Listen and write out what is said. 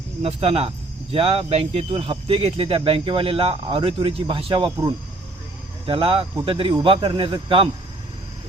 नसताना ज्या बँकेतून हप्ते घेतले त्या बँकेवाल्याला आरेतुरेची भाषा वापरून त्याला कुठंतरी उभा करण्याचं काम.